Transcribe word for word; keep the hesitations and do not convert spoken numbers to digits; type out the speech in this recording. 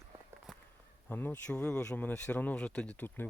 А ночью виложу, мене все одно вже тоді тут не.